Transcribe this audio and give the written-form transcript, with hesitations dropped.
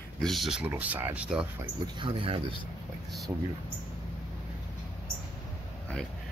This is just little side stuff. Like, look at how they have this stuff. Like, it's so beautiful. Right?